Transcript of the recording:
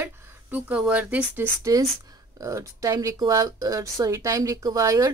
To cover this distance, time required.